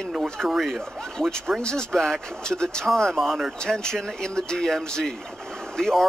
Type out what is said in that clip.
In North Korea, which brings us back to the time-honored tension in the DMZ. The